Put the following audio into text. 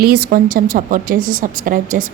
Please కొంచెం support చేసి subscribe చేసి.